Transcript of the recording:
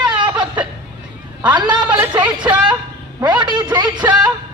ஆபத்து. அண்ணாமலை ஜெயிச்சா, மோடி ஜெயிச்சா,